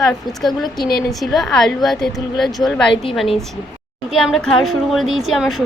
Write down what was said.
আর ফুচকাগুলো কিনে এনেছিল, আলু আর তেঁতুলগুলোর ঝোল বাড়িতেই বানিয়েছি। এদিকে আমরা খাওয়া শুরু করে দিয়েছি। আমার।